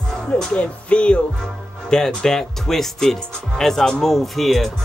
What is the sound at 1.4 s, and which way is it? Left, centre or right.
A man's voice, centre.